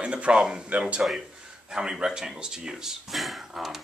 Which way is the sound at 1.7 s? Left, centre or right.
Centre.